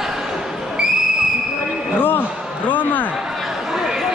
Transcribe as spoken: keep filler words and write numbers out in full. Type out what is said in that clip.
Ром, Рома!